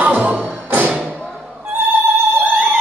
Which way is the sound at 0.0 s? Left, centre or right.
Right.